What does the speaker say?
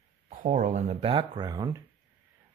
Coral in the background.